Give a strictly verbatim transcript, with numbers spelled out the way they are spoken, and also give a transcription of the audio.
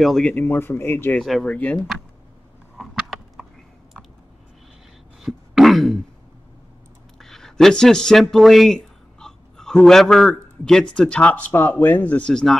Be able to get any more from A J's ever again. This is simply whoever gets the top spot wins. This is not